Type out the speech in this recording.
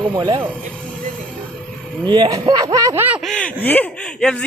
ก็หมดแล้ว เนี่ย ยี่ FC.